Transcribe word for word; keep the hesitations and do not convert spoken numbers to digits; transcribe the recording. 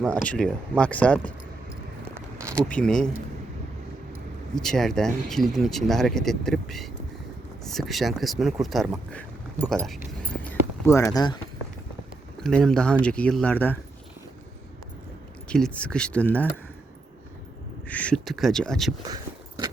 Açılıyor. Maksat bu pimi içeriden kilidin içinde hareket ettirip sıkışan kısmını kurtarmak. Bu kadar. Bu arada benim daha önceki yıllarda kilit sıkıştığında şu tıkacı açıp.